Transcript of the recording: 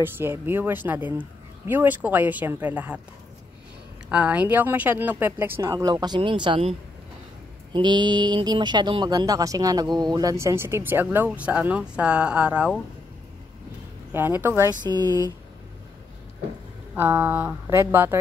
Yeah, viewers na din. Viewers ko kayo syempre lahat. Hindi ako masyadong nagpe-flex ng aglaw kasi minsan hindi masyadong maganda kasi nga nag-uulan. Sensitive si aglaw sa ano, sa araw. Yan, ito guys si Red Butter.